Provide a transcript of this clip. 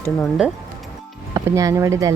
പറ്റുന്നുണ്ട്. അപ്പം ഞാനിവിടെ.